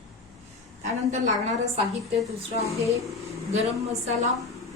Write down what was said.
त्यानंतर लागणारं साहित्य दुसरं आहे गरम मसाला.